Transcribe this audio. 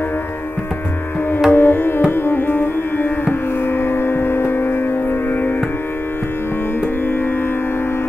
(no speech)